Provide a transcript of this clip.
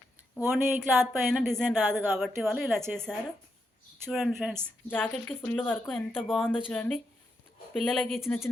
ఓనీ cloth పైన design రాదు కాబట్టి వాళ్ళు ఇలా చేశారు. చూడండి ఫ్రెండ్స్, జాకెట్కి ఫుల్ వర్క్ ఎంత బాగుందో చూడండి. పిల్లలకి చిన్న చిన్న.